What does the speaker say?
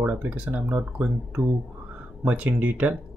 Application. I'm not going too much in detail.